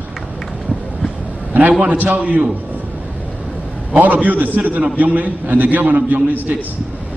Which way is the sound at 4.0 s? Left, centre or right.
Right.